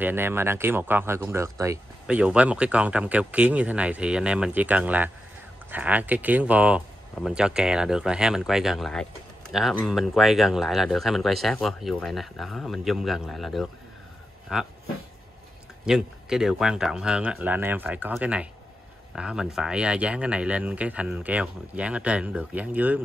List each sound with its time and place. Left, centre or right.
0.0 s speech: centre
15.8 s speech: centre